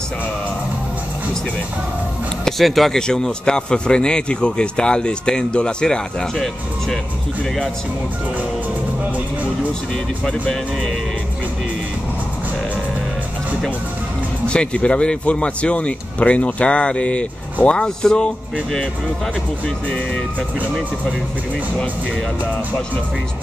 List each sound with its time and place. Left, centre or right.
2.4 s speech: centre
3.0 s a man's voice: centre
6.3 s a man's voice: centre
14.5 s speech: left